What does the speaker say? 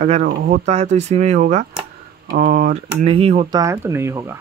अगर होता है तो इसी में ही होगा और नहीं होता है तो नहीं होगा।